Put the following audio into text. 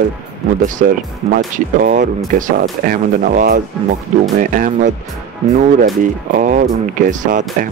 मुदस्सर माची और उनके साथ अहमद नवाज़, मखदूम अहमद, नूर अली और उनके साथ।